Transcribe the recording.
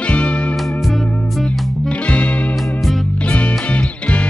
(no speech)